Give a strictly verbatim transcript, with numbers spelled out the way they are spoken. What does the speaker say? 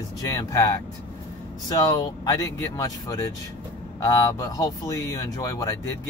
Is jam-packed. So I didn't get much footage, uh, but hopefully you enjoy what I did get.